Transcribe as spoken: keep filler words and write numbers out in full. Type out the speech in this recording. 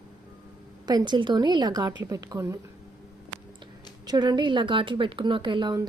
పెన్సిల్తోని ఇలా ఘాట్లు పెట్టుకోండి. చూడండి, ఇలా ఘాట్లు పెట్టుకున్నాక ఎలా ఉందో.